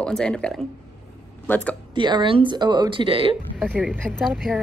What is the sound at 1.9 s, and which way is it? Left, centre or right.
A woman's voice, centre.